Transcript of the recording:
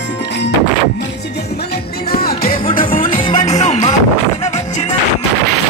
మనిషి జన్మనెత్తిన దేవుడవు నీవంటూ మా వచ్చిన.